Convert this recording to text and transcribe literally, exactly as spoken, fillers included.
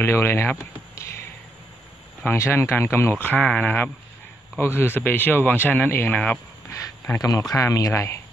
เร็วๆเลยนะครับ ฟังก์ชันการกำหนดค่านะครับ ก็คือ special function นั่นเองนะครับ การกำหนดค่ามีอะไร